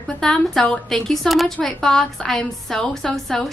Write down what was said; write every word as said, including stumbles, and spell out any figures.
With them. So thank you so much, White Fox. I am so, so, so,